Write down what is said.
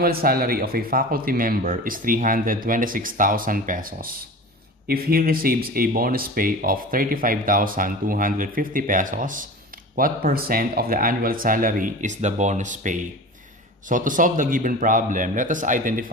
Annual salary of a faculty member is 326,000 pesos. If he receives a bonus pay of 35,250 pesos, what percent of the annual salary is the bonus pay? So to solve the given problem, let us identify